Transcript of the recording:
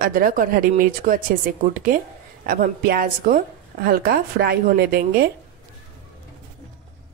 अदरक और हरी मिर्च को अच्छे से कूट के अब हम प्याज को हल्का फ्राई होने देंगे।